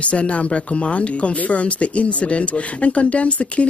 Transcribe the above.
Anambra Command confirms the incident and condemns the killing.